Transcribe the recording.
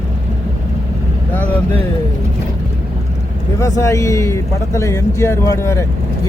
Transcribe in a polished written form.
அதாவது வந்து விவசாயி படத்தில் எம்ஜிஆர் பாடுவார்.